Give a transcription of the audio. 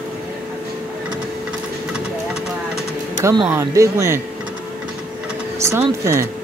Come on, big win. Something.